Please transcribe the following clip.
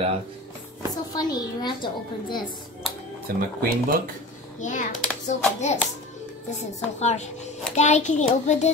Alex. It's so funny, you have to open this. It's a McQueen book? Yeah, let's open this. This is so hard. Daddy, can you open this?